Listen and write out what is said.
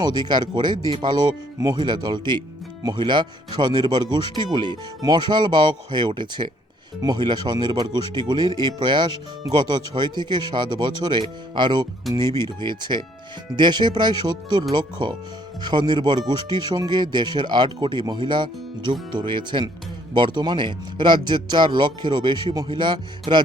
অধিকার করে দীপ আলো মহিলা দলটি। মহিলা স্বনির্ভর গোষ্ঠীগুলি মশাল বাহক হয়ে উঠেছে। মহিলা স্বনির্ভর গোষ্ঠীগুলির এই প্রয়াস গত 6 থেকে 7 বছরে আরও নিবিড় হয়েছে। দেশে প্রায় 70 লক্ষ স্বনির্ভর গোষ্ঠীর সঙ্গে দেশের 8 কোটি মহিলা যুক্ত রয়েছেন। বর্তমানে রাজ্যের 4 লক্ষেরও বেশি মহিলা।